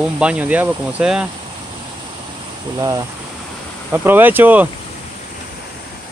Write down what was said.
Un baño de agua, como sea. Chulada. Buen provecho.